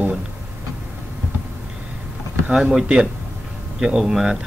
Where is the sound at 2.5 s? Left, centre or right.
Centre.